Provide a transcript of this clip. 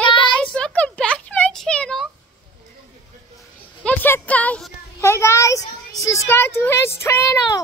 Hey guys, welcome back to my channel. What's up, guys? Hey guys, subscribe to his channel.